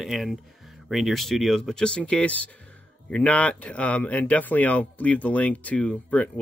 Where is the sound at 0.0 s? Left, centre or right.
Centre.